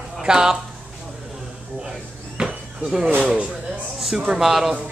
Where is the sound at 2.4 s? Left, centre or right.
Centre.